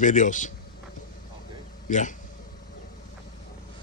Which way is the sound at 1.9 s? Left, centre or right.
Left.